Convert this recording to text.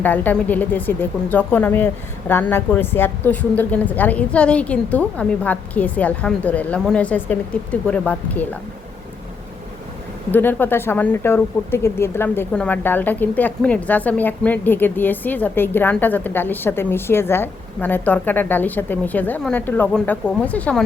ডালটা আমি ঢেলে দিয়েছি। দেখুন যখন আমি রান্না করেছি এত সুন্দর গেনেছে, আর এটাতেই কিন্তু আমি ভাত খেয়েছি আলহামদুলিল্লাহ। মনে হয়েছে আজকে আমি তৃপ্তি করে ভাত খেলাম। ধনের পাতা সামান্যটা ওর উপর থেকে দিয়ে দিলাম। দেখুন আমার ডালটা কিন্তু 1 মিনিট জাস্ট আমি 1 মিনিট ঢেকে দিয়েছি, যাতে এই গ্রানটা যাতে ডালের সাথে মিশিয়ে যায়, মানে তরকাটা ডালের সাথে মিশে যায়। মনে একটু লবণটা কম হয়েছে, সামান্য।